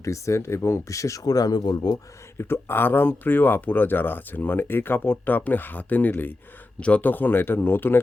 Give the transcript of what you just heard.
Dissent এবং বিশেষ করে আমি বলবো একটু আরামপ্রিয় আপুরা যারা আছেন, মানে এই কাপড়টা আপনি হাতে নিলেই যতক্ষণ এটা নতুন।